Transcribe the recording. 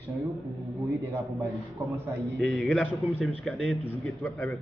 Yo pou voye de rapò ba li. Kòman sa ye? E relasyon komisè Muscadin toujou etwat avèk.